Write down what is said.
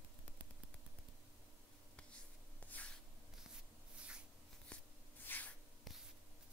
(no speech)